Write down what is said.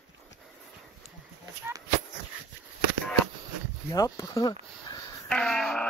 Yup.